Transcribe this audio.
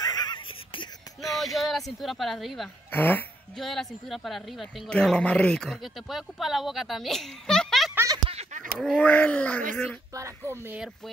No, yo de la cintura para arriba. ¿Ah? Yo de la cintura para arriba tengo lo más rico. Porque usted puede ocupar la boca también. Pues sí, para comer, pues.